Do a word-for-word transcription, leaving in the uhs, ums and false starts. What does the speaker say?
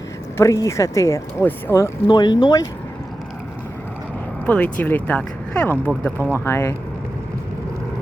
Приїхати ось о нуль нуль. Полетів літак. Хай вам Бог допомагає.